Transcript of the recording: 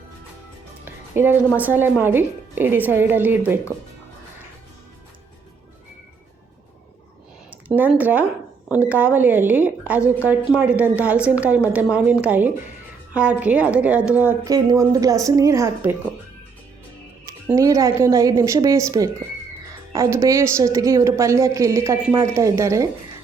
ಇದರೊಂದು ಮಸಾಲೆ ಮಾಡಿ ಇಡೀ ಸೈಡಲ್ಲಿ ಇಡಬೇಕು. ನಂತರ ಒಂದು ಕಾವಲಿಯಲ್ಲಿ ಅದು ಕಟ್ ಮಾಡಿದಂಥ ಹಲಸಿನಕಾಯಿ ಮತ್ತು ಮಾವಿನಕಾಯಿ ಹಾಕಿ ಅದಕ್ಕೆ ಇನ್ನು ಒಂದು ಗ್ಲಾಸ್ ನೀರು ಹಾಕಬೇಕು. ನೀರು ಹಾಕಿ ಒಂದು 5 ನಿಮಿಷ ಬೇಯಿಸಬೇಕು. ಅದು ಬೇಯುವಷ್ಟೊತ್ತಿಗೆ ಇವರು ಪಲ್ಯಕ್ಕೆ ಇಲ್ಲಿ ಕಟ್ ಮಾಡ್ತಾ ಇದ್ದಾರೆ.